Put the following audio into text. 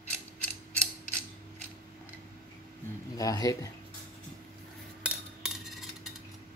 Ra hết này.